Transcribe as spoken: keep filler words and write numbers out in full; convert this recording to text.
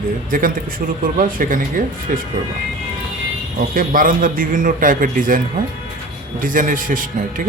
যেখান থেকে শুরু করবা সেখানে গিয়ে শেষ করবা। ওকে, বারান্দা বিভিন্ন টাইপের ডিজাইন হয়, ডিজাইনের শেষ নয়, ঠিক।